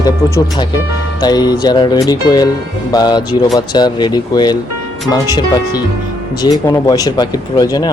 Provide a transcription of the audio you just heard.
প্রচুর থাকে। তাই যারা রেডি কোয়েল বা জিরো বাচ্চার রেডি কোয়েল, মাংসের পাখি, যে কোনো বয়সের পাখির প্রয়োজনে।